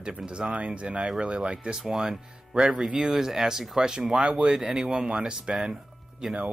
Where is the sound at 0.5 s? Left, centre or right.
Right.